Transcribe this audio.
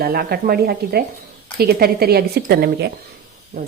Cut ಮಾಡಿ ಹಾಕಿದರೆ ಹೀಗೆ ತರಿ ತರಿಯಾಗಿ ಸಿಗ್ತದೆ ನಮಗೆ. ನೋಡಿ.